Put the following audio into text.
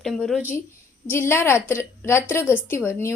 September रोजी जिल्हा रात्र गस्तीवर.